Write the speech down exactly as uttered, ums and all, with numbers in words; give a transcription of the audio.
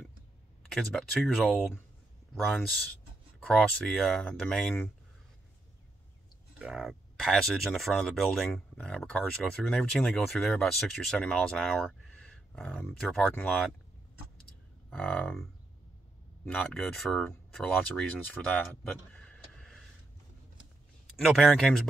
Kid's about two years old, runs across the, uh, the main, uh, passage in the front of the building, uh, where cars go through, and they routinely go through there about sixty or seventy miles an hour, um, through a parking lot. Um, not good for, for lots of reasons for that, but no parent came